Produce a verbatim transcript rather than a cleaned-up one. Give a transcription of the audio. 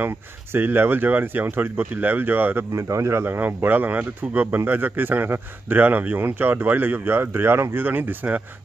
सही लेवल जगह नहीं सी, हून थोड़ी बहुती लेवल जगह होऐ ते मैदान जेह्ड़ा लगना ओह् बड़ा लगना। ते इत्थूं बंदा कही सकना दरिया ना व्यू। हून चार दीवारी लगी, दरिया ना व्यू तो नहीं दिस्सना।